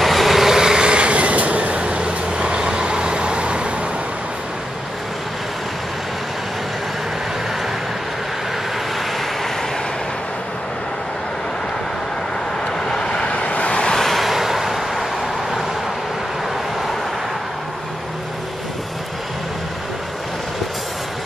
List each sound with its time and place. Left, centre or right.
0.0 s vehicle: centre
0.6 s vehicle: right
0.8 s vehicle: right
12.8 s vehicle: centre
13.3 s vehicle: left
13.9 s vehicle: centre
14.2 s vehicle: centre